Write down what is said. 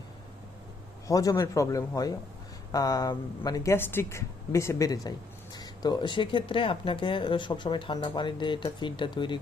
হজমের প্রবলেম হয়, মানে গ্যাস্ট্রিক বেশি বেড়ে যায়। তো সেক্ষেত্রে আপনাকে সবসময় ঠান্ডা পানি দিয়ে এটা ফিডটা তৈরি।